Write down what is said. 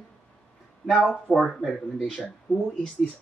Now for my recommendation. Who is this